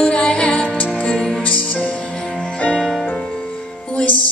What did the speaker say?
I have to go sailing?